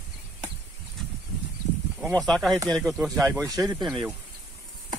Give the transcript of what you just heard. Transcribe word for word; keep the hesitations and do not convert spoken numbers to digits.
Vou mostrar a carretinha ali que eu trouxe já, boi cheio de pneu.